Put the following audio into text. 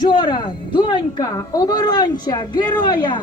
Жора, донька, оборонча, героя.